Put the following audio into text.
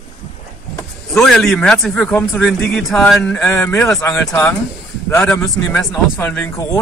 So ihr Lieben, herzlich willkommen zu den digitalen Meeresangeltagen. Leider müssen die Messen ausfallen wegen Corona.